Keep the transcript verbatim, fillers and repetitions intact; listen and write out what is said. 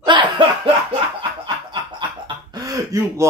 You lost.